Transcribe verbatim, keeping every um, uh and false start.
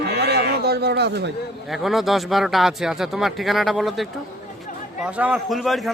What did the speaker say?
আমার এখনো দশ বারোটা আছে ভাই। এখনো দশ বারোটা আছে। আচ্ছা, তোমার ঠিকানাটা বলো তো একটু। বাসা আমার ফুলবাড়ি।